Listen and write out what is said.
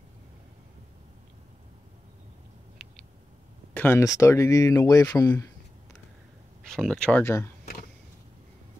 Kind of started eating away from the charger.